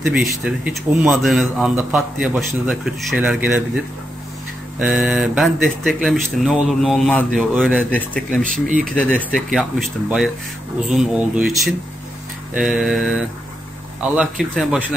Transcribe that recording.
Bir iştir. Hiç ummadığınız anda pat diye başınıza kötü şeyler gelebilir. Ben desteklemiştim. Ne olur ne olmaz diyor. Öyle desteklemişim. İyi ki de destek yapmıştım. Uzun olduğu için. Allah kimsenin başına